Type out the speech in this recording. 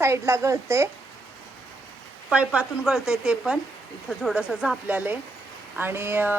साईडला गळते, पाईपातून गळते ते पण इथं थोडंसं झापलेलं आहे. आणि